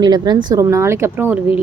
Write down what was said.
முடியல ஃப்ரெண்ட்ஸ். ரொம்ப நாளைக்கு அப்புறம் ஒரு வீடியோ.